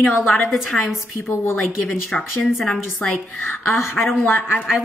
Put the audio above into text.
You know, a lot of the times people will like give instructions and I'm just like, I